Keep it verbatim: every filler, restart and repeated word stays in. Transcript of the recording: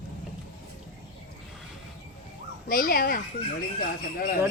લઈ લે હવે.